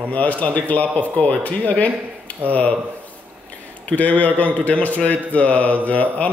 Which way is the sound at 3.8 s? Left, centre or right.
Left.